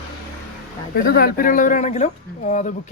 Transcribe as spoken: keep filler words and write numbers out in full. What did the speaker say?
ഇത് താല്പര്യമുള്ളവരാണെങ്കിലും ആ, അത് ബുക്ക്.